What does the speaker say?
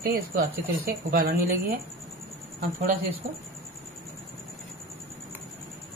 इसको अच्छी तरह से उबाल आने लगी है। हम थोड़ा सा इसको।